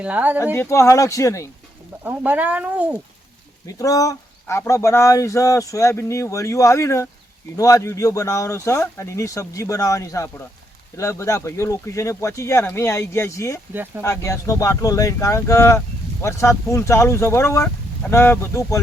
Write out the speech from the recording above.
અને દેતવા હળગશે નહીં. હું બનાવવાનું? મિત્રો, આપણે બનાવવાની છે સોયાબીનની વળીઓ આવી ને, એનો આજ વિડીયો બનાવવાનો છે અને એની સબ્જી બનાવવાની છે આપણે. એટલે બધા ભાઈઓ લોકેશને પહોંચી ગયા ને અમે આવી ગયા છીએ આ ગેસનો બાટલો લઈને, કારણ કે વરસાદ ફૂલ ચાલુ છે, બરોબર? અને બધું.